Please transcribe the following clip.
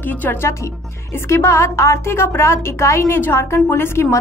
की चर्चा थी। इसके बाद आर्थिक अपराध इकाई ने झारखंड पुलिस की मदद।